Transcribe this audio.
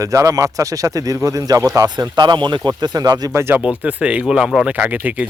যারা মাছ চাষের সাথে দীর্ঘদিন যাবত আছেন তারা মনে করতেছেন রাজীব ভাই যা বলতেছে এইগুলো আমরা অনেক আগে থেকেই।